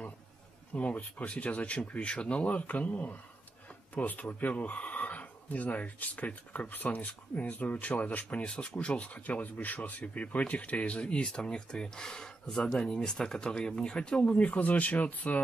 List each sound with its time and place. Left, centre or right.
0.7 s speech: left